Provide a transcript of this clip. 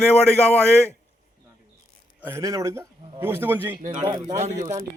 लेणेवाडी गाव आहे. लेणेवाडी ना? ही वस्ती कोणची?